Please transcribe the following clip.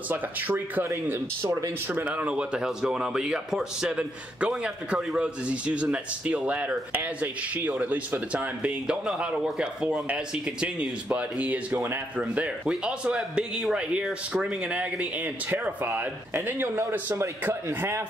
It's like a tree cutting sort of instrument. I don't know what the hell's going on, but you got part 7 going after Cody Rhodes as he's using that steel ladder as a shield, at least for the time being. Don't know how to work out for him as he continues, but he is going after him there. We also have Big E right here, screaming in agony and terrified. And then you'll notice somebody cut in half.